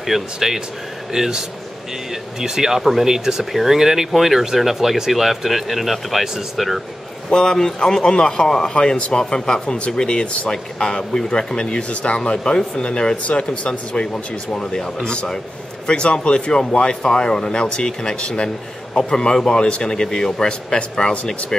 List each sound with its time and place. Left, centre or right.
0.0 s speech: centre
2.4 s speech: centre
7.2 s a man's voice: centre
15.9 s a man's voice: left